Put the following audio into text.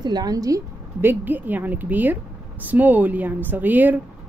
اللي عندي big يعني كبير، small يعني صغير.